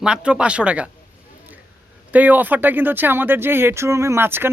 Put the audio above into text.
মাত্র 500 টাকা। তো এই অফারটা কিন্তু হচ্ছে আমাদের যে হেড শোরুমে মাঝখানে।